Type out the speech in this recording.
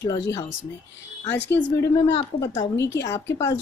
Astrology house में। आज के इस वीडियो में मैं आपको बताऊंगी कि आपके पास।